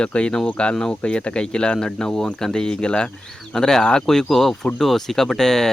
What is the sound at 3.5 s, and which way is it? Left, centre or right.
Speech, centre.